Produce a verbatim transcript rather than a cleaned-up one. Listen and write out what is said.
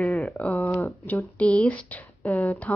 जो टेस्ट था।